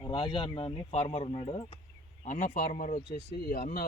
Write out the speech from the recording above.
రాజా అన్న అని ఫార్మర్ ఉన్నాడు. అన్న ఫార్మర్ వచ్చేసి అన్న.